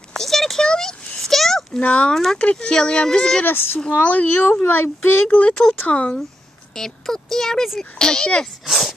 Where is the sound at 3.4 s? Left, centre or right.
Left.